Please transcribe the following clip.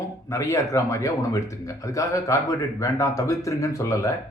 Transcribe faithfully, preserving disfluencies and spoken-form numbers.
நிறைய இருக்கிற மாதிரியா உணவு எடுத்துக்கங்க. அதுக்காக கார்போஹைட்ரேட் வேண்டாம், தவிர்த்துருங்கன்னு சொல்லலை.